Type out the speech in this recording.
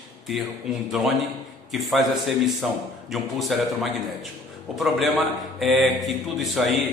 Ter um drone que faz essa emissão de um pulso eletromagnético. O problema é que tudo isso aí